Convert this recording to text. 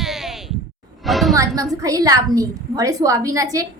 অত মাছ মাংস খাইয়ে লাভ নেই, ঘরে সোয়াবিন আছে।